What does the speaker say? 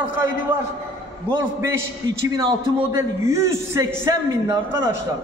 Kaydı var. Golf 5 2006 model 180 binde arkadaşlar.